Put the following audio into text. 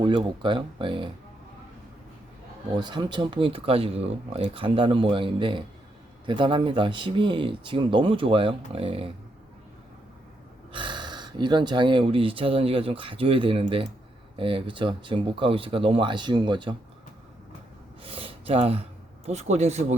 올려볼까요? 예. 뭐 3000포인트까지도 간다는 모양인데 대단합니다. 힘이 지금 너무 좋아요. 예. 이런 장에 우리 2차 전지가 좀 가져야 되는데, 예, 그쵸. 지금 못 가고 있으니까 너무 아쉬운 거죠. 자, 포스코홀딩스.